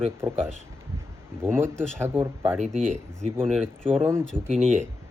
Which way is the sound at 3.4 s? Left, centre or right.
Centre.